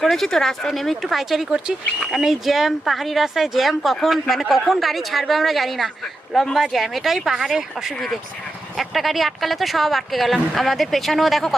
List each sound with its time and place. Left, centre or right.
0.0 s speech: centre